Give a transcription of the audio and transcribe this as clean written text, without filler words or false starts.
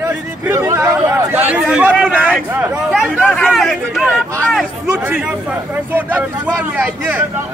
Criminal, fraudulent, and is looting. So that is why we are here.